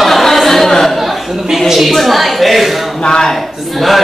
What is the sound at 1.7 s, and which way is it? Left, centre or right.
A woman's voice, centre.